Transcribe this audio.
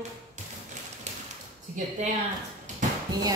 To get that.